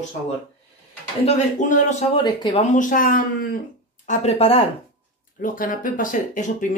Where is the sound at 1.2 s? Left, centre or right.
Left.